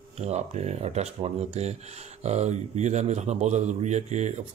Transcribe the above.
आपने टेस्ट करवाने होते हैं। ये ध्यान में रखना बहुत ज़्यादा ज़रूरी है कि।